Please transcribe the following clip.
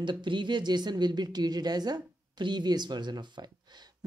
The previous JSON will be treated as a previous version of file.